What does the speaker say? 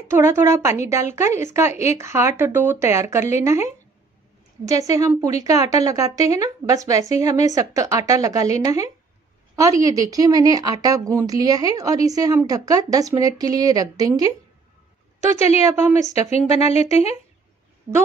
थोड़ा थोड़ा पानी डालकर इसका एक हार्ड डो तैयार कर लेना है। जैसे हम पूड़ी का आटा लगाते हैं ना, बस वैसे ही हमें सख्त आटा लगा लेना है। और ये देखिए मैंने आटा गूंद लिया है और इसे हम ढककर 10 मिनट के लिए रख देंगे। तो चलिए अब हम स्टफिंग बना लेते हैं। 2